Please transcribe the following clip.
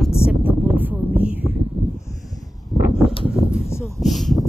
Acceptable for me. So,